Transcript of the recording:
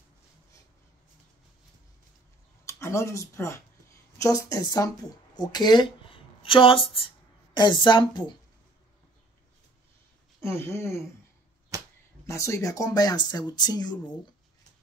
I not use bra. Just example, okay? Just example. Now, so if you come buy a 17 euro.